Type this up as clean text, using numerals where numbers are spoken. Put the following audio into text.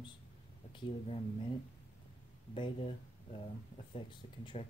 A kilogram a minute. Beta affects the contractility.